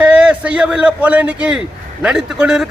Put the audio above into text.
செய்யவில்லை போல இன்னைக்கு நடித்துக் கொண்டிருக்க.